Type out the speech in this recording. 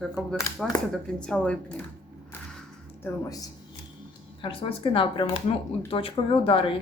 Яка буде ситуація до кінця липня? Дивимось. Херсонський напрямок. Ну, точкові удари.